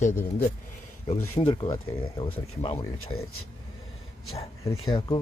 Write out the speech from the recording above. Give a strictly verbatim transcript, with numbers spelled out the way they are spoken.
해야 되는데 여기서 힘들 것 같아요. 그냥 여기서 이렇게 마무리를 쳐야지. 자, 이렇게 해갖고.